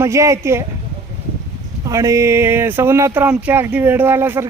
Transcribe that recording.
मजा येते. आणि सवना तर आमच्या अगदी वेळ झाल्यासारखं.